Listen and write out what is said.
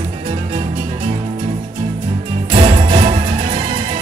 (no speech)